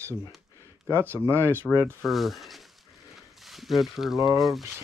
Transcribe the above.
Got some nice red fir logs.